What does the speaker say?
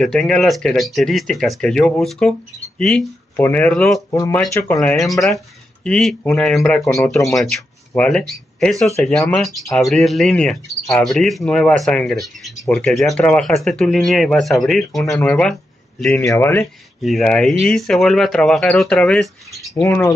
Que tenga las características que yo busco y ponerlo un macho con la hembra y una hembra con otro macho, ¿vale? Eso se llama abrir línea, abrir nueva sangre, porque ya trabajaste tu línea y vas a abrir una nueva línea, ¿vale? Y de ahí se vuelve a trabajar otra vez 1,